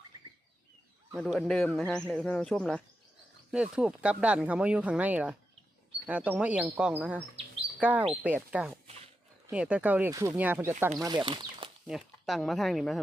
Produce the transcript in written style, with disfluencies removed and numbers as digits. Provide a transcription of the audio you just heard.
มาดูอันเดิมนะคะเลขท่านผู้ชมละ เลขธูปกลับด้านเขามาอยู่ข้างในล่ะ ต้องมาเอียงกล้องนะคะ989เนี่ยแต่เก่าเลขธูปยาเพิ่นจะตั้งมาแบบนี้เนี่ยตั้งมาทางนี้มา